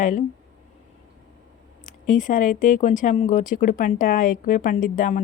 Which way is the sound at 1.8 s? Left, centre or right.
Left.